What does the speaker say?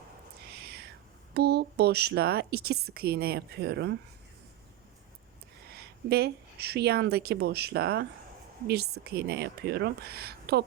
Bu boşluğa 2 sık iğne yapıyorum. Ve şu yandaki boşluğa bir sık iğne yapıyorum.